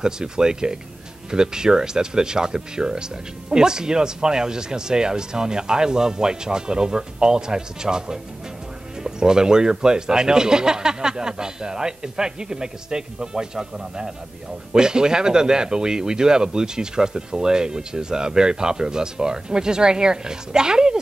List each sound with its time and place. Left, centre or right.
0.0 s speech: right